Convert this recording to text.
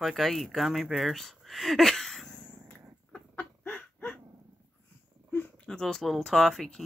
Like I eat gummy bears. Those little toffee